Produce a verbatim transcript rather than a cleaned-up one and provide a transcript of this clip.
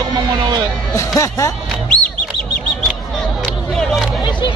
Kuma n'wana wena.